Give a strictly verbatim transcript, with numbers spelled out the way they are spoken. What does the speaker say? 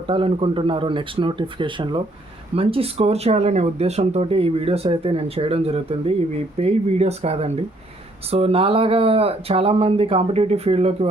కొట్టాలనుకుంటున్నారో next నోటిఫికేషన్లో మంచి score చేయాలనే ఉద్దేశంతో ఈ వీడియోస్ అయితే నేను చేయడం జరుగుతుంది. ఇవి పెయిడ్ వీడియోస్ కాదండి. సో నాలాగా చాలామంది కాంపిటేటివ్ ఫీల్డ్లోకి.